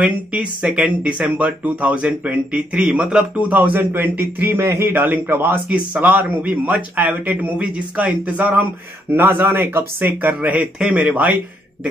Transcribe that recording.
22 दिसंबर 2023, मतलब 2023 में ही डार्लिंग प्रभास की Salaar movie, much awaited movie, जिसका इंतजार हम ना जाने कब से कर रहे थे मेरे भाई,